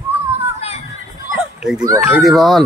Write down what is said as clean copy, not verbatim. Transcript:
Take the ball, take the ball.